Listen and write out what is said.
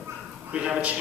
We have a